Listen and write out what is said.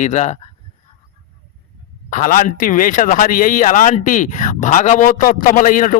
అలాంటి వేషధారి అయి అలాంటి భాగవతోత్తములైనటువంటి.